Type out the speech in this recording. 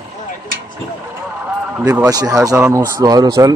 اللي بغى شي حاجة راه نوصلوها له.